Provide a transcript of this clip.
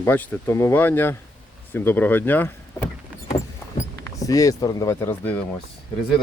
Бачите, тонування. Всім доброго дня. З цієї сторони давайте роздивимось. Резина.